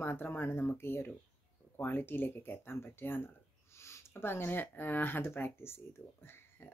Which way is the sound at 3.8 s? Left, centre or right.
Left.